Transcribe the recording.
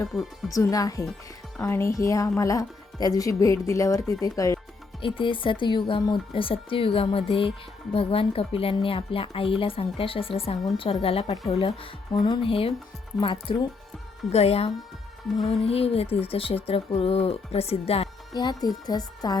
जुनं आहे आणि हे आम्हाला त्या दिवशी भेट दिल्यावर तिथे कळलं. इथे सत्ययुगामध्ये भगवान कपिलांनी आपल्या आईला सांख्यशास्त्र सांगून स्वर्गाला पाठवलं, म्हणून हे मातृगया म्हणूनही हे तीर्थक्षेत्र प्रसिद्ध आहे. या तीर्थस्थान.